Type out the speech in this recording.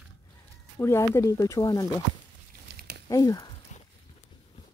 우리 아들이 이걸 좋아하는데. 에휴.